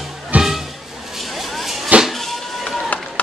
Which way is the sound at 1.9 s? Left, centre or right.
Right.